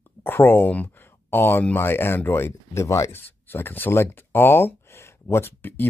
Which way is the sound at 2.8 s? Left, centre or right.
Left.